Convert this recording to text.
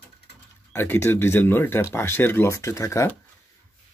আর্কিটের grizzle নর, এটা পাশের লফটে থাকা।